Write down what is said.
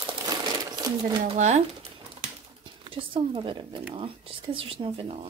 Some vanilla. Just a little bit of vanilla, just because there's no vanilla.